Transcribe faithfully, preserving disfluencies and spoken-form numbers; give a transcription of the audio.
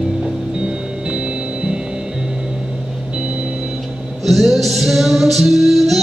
Listen to the